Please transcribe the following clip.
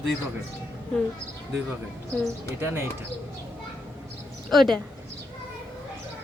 দুই পকেট। হুম। দুই পকেট। হুম। এটা না এটা? ওটা।